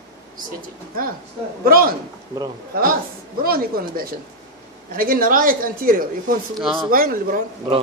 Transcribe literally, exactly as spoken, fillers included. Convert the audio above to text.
Sitting. ها، prone. Prone. خلاص، prone يكون ال patient. إحنا قلنا right anterior يكون آه. Supine ولا prone؟ Prone.